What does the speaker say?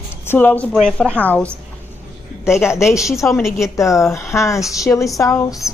2 loaves of bread for the house. She told me to get the Heinz chili sauce.